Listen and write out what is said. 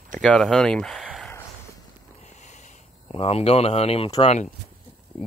I gotta hunt him. Well, I'm gonna hunt him. I'm trying to